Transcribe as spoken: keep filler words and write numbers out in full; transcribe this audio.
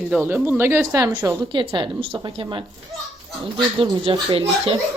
Oluyor. Bunu da göstermiş olduk. Yeterli. Mustafa Kemal durdurmayacak belli ki.